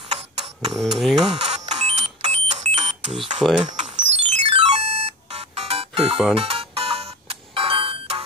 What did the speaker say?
There you go. Just play. Pretty fun.